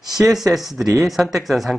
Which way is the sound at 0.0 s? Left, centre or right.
Centre.